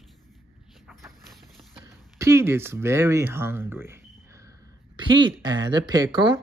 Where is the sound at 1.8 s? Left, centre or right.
Centre.